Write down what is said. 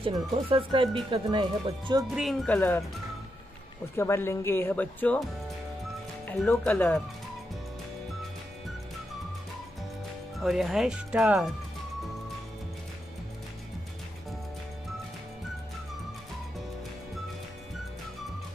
Channel को subscribe भी कर देना है बच्चों ग्रीन कलर। उसके बाद लेंगे यह बच्चों येलो कलर और यह है स्टार।